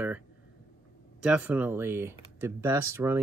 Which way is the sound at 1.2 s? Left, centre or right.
Centre.